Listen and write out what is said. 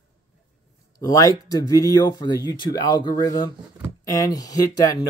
Like the video for the YouTube algorithm and hit that